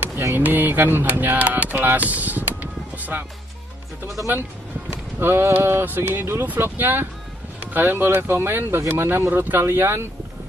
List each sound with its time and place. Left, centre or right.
0.4 s speech: right
4.9 s speech: right